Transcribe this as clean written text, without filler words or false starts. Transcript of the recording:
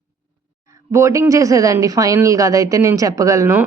Boating చేసేదండి ఫైనల్గా, అదైతే నేను చెప్పగలను.